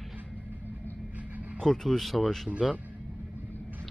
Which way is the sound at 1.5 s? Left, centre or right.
Centre.